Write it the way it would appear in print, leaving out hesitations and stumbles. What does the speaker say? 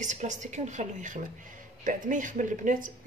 كيس بلاستيكي ونخلوه يخمر. بعد ما يخمر البنات.